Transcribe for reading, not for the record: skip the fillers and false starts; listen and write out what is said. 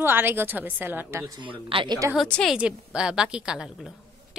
2.5 গজ হবে সালোয়ারটা। আর এটা হচ্ছে এই যে বাকি কালারগুলো।